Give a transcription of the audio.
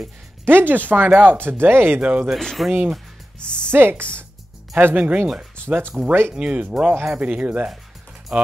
Did just find out today, though, that Scream 6 has been greenlit. So that's great news. We're all happy to hear that.